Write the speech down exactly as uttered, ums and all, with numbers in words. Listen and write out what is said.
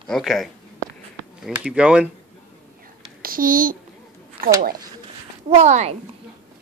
Okay. You gonna keep going? Keep going. One.